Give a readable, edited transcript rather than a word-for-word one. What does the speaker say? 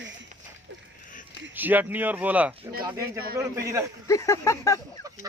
चटनी और बोला।